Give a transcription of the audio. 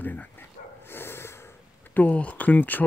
그래놨네. 또 근처.